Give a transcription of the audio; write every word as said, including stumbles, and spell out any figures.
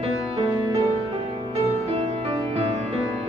(no speech)